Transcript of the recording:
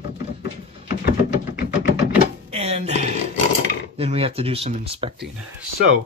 And then we have to do some inspecting. So